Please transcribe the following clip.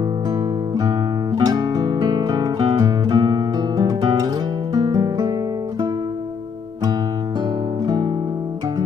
(no speech)